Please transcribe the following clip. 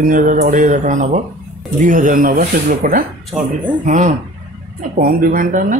3000, 2500 ଟଙ୍କା ନେବ, 2000 ନେବ ସେ ଲୋକଟା। ହଁ, କମ୍ ଡିମାଣ୍ଡଟା ନା।